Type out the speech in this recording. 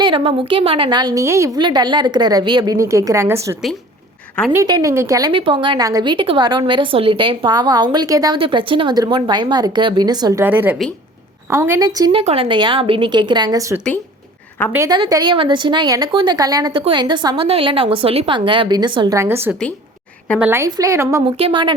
ரொம்ப முக்கியமான நாள், நீ ஏன் இவ்வளோ டல்லாக இருக்கிற ரவி அப்படின்னு கேட்குறாங்க ஸ்ருதி. அண்ணிட்டே நீங்கள் கிளம்பி போங்க, நாங்கள் வீட்டுக்கு வரோன்னு வேற சொல்லிட்டேன், பாவம் அவங்களுக்கு ஏதாவது பிரச்சனை வந்துருமோன்னு பயமாக இருக்குது அப்படின்னு சொல்கிறாரு ரவி. அவங்க என்ன சின்ன குழந்தையா அப்படின்னு கேட்குறாங்க ஸ்ருதி. அப்படி ஏதாவது தெரிய வந்துச்சுன்னா எனக்கும் இந்த கல்யாணத்துக்கும் எந்த சம்மந்தம் இல்லைன்னு அவங்க சொல்லிப்பாங்க அப்படின்னு சொல்கிறாங்க ஸ்ருதி. நம்ம லைஃப்லேயே ரொம்ப முக்கியமான